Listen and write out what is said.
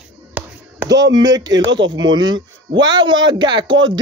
Don make a lot of money. While one guy come.